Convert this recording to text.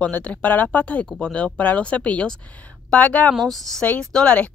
Cupón de 3 para las pastas y cupón de 2 para los cepillos. Pagamos $6.